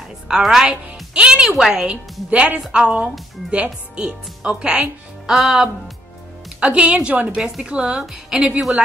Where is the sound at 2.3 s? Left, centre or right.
Right.